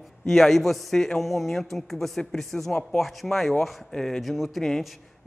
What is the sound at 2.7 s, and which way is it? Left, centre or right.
Speech, centre.